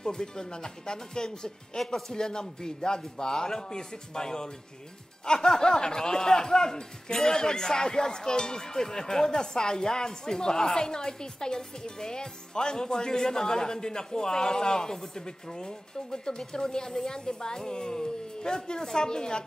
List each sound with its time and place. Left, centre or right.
0.0 s speech: centre